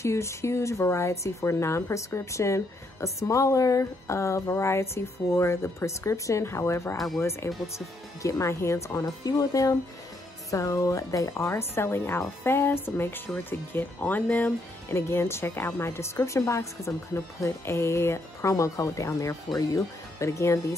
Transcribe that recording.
Huge, huge variety for non-prescription, a smaller variety for the prescription. However, I was able to get my hands on a few of them. So they are selling out fast. Make sure to get on them. And again, check out my description box because I'm gonna put a promo code down there for you. But again, these